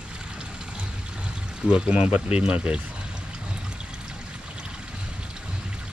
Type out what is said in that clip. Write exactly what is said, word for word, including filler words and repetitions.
dua koma empat lima guys.